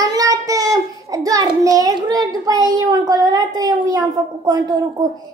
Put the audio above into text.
Am luat doar negru, după aia eu am colorat, eu i-am făcut conturul cu